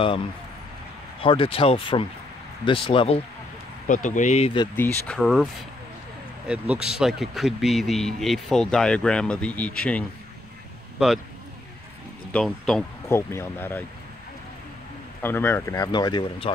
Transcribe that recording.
Hard to tell from this level, but the way that these curve, it looks like it could be the eightfold diagram of the I Ching. But don't quote me on that. I'm an American. I have no idea what I'm talking